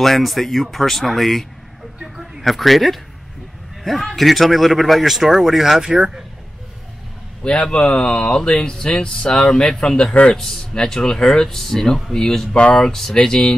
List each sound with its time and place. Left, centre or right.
0.0 s speech: centre
2.4 s speech: centre
7.4 s a man's voice: left